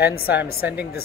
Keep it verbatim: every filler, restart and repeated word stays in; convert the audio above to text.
Hence, I am sending this.